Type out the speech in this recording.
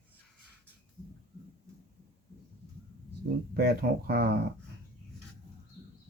0865